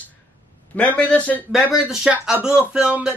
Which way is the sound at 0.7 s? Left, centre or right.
Centre.